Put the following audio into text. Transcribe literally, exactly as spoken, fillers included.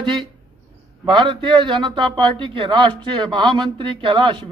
जी, Bharatiya Janata party के राष्ट्रीय महामंत्री कैलाश।